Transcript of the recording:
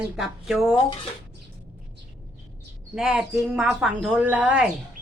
กับโจ๊ก แน่จริงมาฝั่งธนเลย